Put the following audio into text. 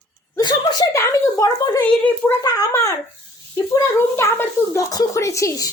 সমস্যাটা আমি তো বড় বড়, এই পুরাটা আমার, এই পুরো রুমটা আমার, তুই দখল করেছিস।